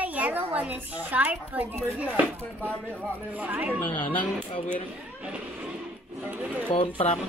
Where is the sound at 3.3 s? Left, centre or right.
Right.